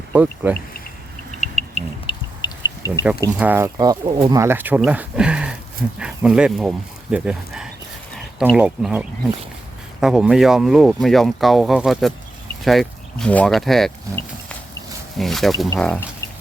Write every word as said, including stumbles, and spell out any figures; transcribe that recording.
ปึ๊กเลย ส่วนเจ้ากุมภาก็โอ้มาแล้วชนแล้ว มันเล่นผม เดี๋ยวเดี๋ยว ต้องหลบนะครับ ถ้าผมไม่ยอมลูบไม่ยอมเกาเขาก็จะใช้หัวกระแทก นี่เจ้ากุมภา